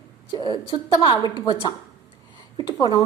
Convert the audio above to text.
சுத்தமாக விட்டு போச்சான். விட்டு போன.